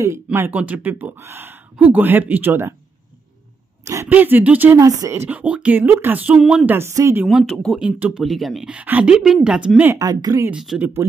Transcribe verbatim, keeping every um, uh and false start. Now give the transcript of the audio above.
My country people, who go help each other? Pete Edochie now said, okay, look at someone that said he want to go into polygamy. Had it been that men agreed to the polygamy,